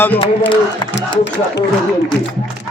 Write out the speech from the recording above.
আহ্বায়ক খোকসা পৌর বিএনপি।